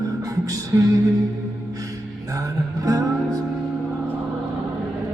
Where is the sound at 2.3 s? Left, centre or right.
Right.